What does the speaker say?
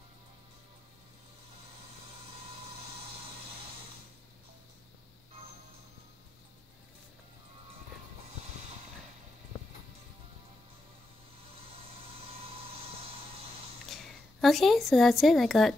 Okay, so that's it. I got